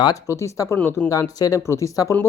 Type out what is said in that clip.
গাছ প্রতিস্থাপন, নতুন গাছের প্রতিস্থাপন।